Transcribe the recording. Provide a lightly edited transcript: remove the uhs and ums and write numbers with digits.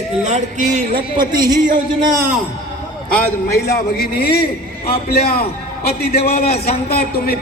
लाडकी लखपती ही योजना आज महिला भगिनी आपल्या पतिदेवाला सांगतात, तुम्ही.